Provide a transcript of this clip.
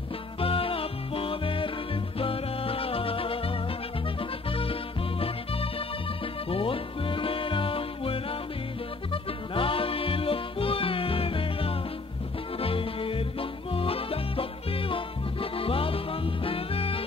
Para poder disparar. Consuelo era un buen amigo, nadie lo puede negar. Miguel, un muchacho activo, bastante.